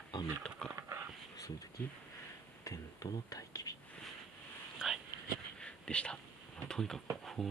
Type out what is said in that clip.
雨とか、そういう時、テントの待機日。はい。でした。とにかくこ